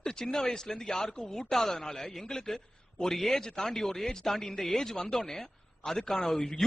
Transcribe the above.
சின்ன வயசுல இருந்து யாருக்கும் ஊட்டாததுனால எங்களுக்கு ஒரு ஏஜ் தாண்டி இந்த ஏஜ் வந்தோடனே அதுக்கான.